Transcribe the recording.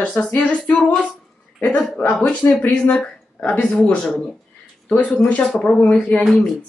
Со свежестью роз это обычный признак обезвоживания. То есть вот мы сейчас попробуем их реанимить.